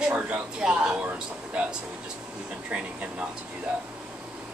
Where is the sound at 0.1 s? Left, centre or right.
Centre.